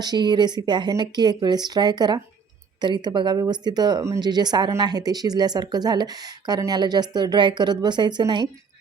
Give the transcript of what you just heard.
अशी ही रेसिपी आहे, नक्की एक वेळेस ट्राय करा. तर इथं बघा व्यवस्थित म्हणजे जे सारण आहे ते शिजल्यासारखं झालं, कारण याला जास्त ड्राय करत बसायचं नाही.